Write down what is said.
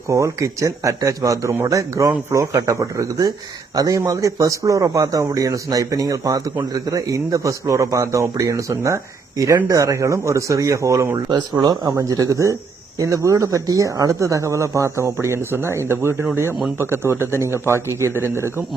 Hall, kitchen, attach பாத்ரூமோட ground floor கட்டப்பட்டிருக்குது. அதே மாதிரி first ஃப்ளோரை பார்த்தோம் அப்படின்னு சொன்னால், இப்போ நீங்கள் பார்த்து கொண்டிருக்கிற இந்த ஃபர்ஸ்ட் ஃப்ளோரை பார்த்தோம் அப்படின்னு சொன்னால் இரண்டு அறைகளும் ஒரு சிறிய ஹோலும் உள்ள ஃபர்ஸ்ட் ஃப்ளோர் அமைஞ்சிருக்குது. இந்த வீடு பற்றிய அடுத்த தகவலை பார்த்தோம் அப்படின்னு சொன்னால், இந்த வீட்டினுடைய முன்பக்க தோற்றத்தை நீங்கள் பார்க்க தெரிந்திருக்கும்.